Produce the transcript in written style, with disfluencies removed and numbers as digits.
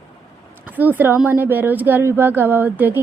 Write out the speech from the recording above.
શું શ્રમ અને બેરોજગાર વિભાગ આવા ઔદ્યોગિક